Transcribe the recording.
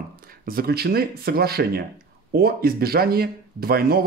Заключены соглашения о избежании двойного